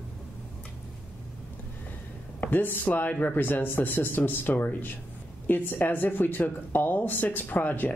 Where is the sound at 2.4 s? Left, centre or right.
Left.